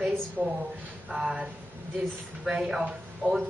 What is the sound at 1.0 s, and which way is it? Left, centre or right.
Speech, centre.